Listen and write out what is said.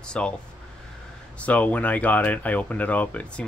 Itself. So when I got it, I opened it up. It seemed